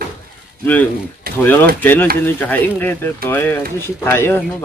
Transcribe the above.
Thôi lo chuyện nó cho nên cho hãy nghe tôi cái shit thầy nó.